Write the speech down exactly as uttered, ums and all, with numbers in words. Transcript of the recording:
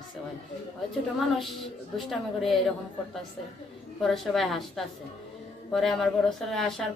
ওই ছোট মানুষ দুষ্টামি করে এরকম করতেছে, পরে সবাই হাসতেছে। পরে আমার বড় ছেলে আসার।